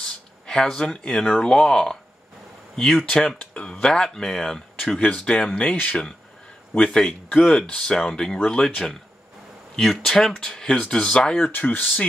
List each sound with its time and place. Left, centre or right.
0.0 s speech: centre
4.7 s speech: left
7.1 s speech: left
7.5 s speech: centre
11.3 s speech: left